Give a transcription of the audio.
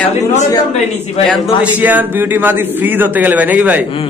Indonesian beauty মাদি free ধরতে গেলে ভাই, নাকি ভাই?